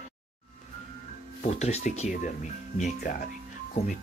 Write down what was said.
Potreste chiedermi, miei cari, come